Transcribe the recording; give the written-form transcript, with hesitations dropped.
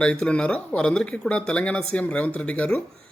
రైతులు ఉన్నారో వారందరికీ కూడా తెలంగాణ సీఎం రేవంత్ రెడ్డి గారు